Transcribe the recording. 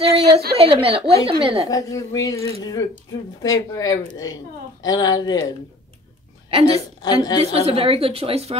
Serious? Wait a minute. Wait a minute. Expected me to pay for everything, and I did. And this was a very good choice for